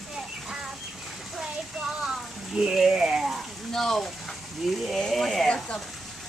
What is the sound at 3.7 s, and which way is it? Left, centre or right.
Frying, centre.